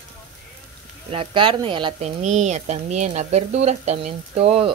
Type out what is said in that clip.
La carne ya la tenía también, las verduras también, todo.